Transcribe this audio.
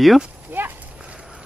You? Yeah.